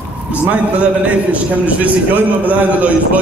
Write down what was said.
וואס מיינט בלב ונפש קען מען נישט וויסן, יומם ולילה לא ישבותו.